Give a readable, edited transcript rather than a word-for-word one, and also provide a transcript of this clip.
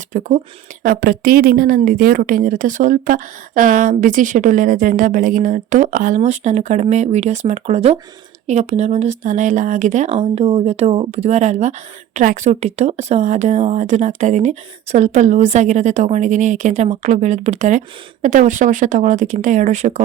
ಬೇಕು. ಪ್ರತಿದಿನ ನಂದು ಇದೇ ರೊಟೀನ್ ಇರುತ್ತೆ. ಸ್ವಲ್ಪ ಬ್ಯುಸಿ ಶೆಡ್ಯೂಲ್ ಇರೋದ್ರಿಂದ ಬೆಳಗಿನ ಹೊತ್ತು ಆಲ್ಮೋಸ್ಟ್ ನಾನು ಕಡಿಮೆ ವೀಡಿಯೋಸ್ ಮಾಡ್ಕೊಳ್ಳೋದು. ಈಗ ಪುನರ್ವೊಂದು ಸ್ನಾನ ಎಲ್ಲ ಆಗಿದೆ. ಅವನದು ಇವತ್ತು ಬುಧವಾರ ಅಲ್ವಾ, ಟ್ರ್ಯಾಕ್ ಸೂಟ್ ಇತ್ತು. ಸೊ ಅದನ್ನು ಹಾಕ್ತಾಯಿದ್ದೀನಿ. ಸ್ವಲ್ಪ ಲೂಸ್ ಆಗಿರೋದೇ ತೊಗೊಂಡಿದ್ದೀನಿ, ಏಕೆಂದರೆ ಮಕ್ಕಳು ಬೆಳೆದು ಬಿಡ್ತಾರೆ. ಮತ್ತು ವರ್ಷ ವರ್ಷ ತೊಗೊಳೋದಕ್ಕಿಂತ 2 ವರ್ಷಕ್ಕೆ.